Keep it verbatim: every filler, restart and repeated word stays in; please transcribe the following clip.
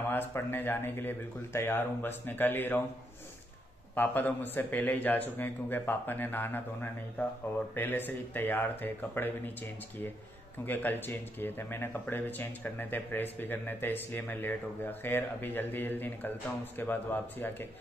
नमाज़ पढ़ने जाने के लिए बिल्कुल तैयार हूँ, बस निकल ही रहा हूँ। पापा तो मुझसे पहले ही जा चुके हैं क्योंकि पापा ने नहाना धोना नहीं था और पहले से ही तैयार थे, कपड़े भी नहीं चेंज किए क्योंकि कल चेंज किए थे। मैंने कपड़े भी चेंज करने थे, प्रेस भी करने थे, इसलिए मैं लेट हो गया। खैर अभी जल्दी जल्दी निकलता हूँ, उसके बाद वापसी आके।